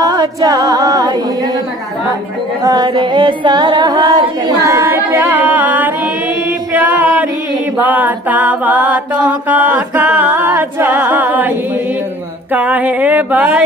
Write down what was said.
चाही। अरे सरहज प्यारी प्यारी बाता बातों का चाहिए काहे भाई।